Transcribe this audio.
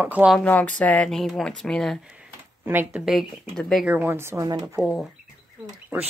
What Clognog said, he wants me to make the bigger one swim in the pool. We're